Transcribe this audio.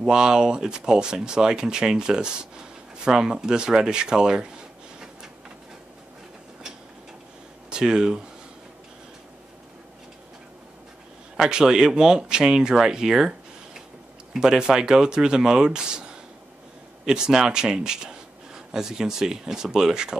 While it's pulsing. So I can change this from this reddish color to, actually it won't change right here, but if I go through the modes, it's now changed. As you can see, it's a bluish color.